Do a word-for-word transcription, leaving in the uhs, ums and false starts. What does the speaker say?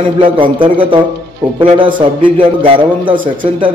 Block ଅନ୍ତର୍ଗତ ଉପଲଡ଼ା sub division Garabandha ସେକ୍ସନଠାରେ।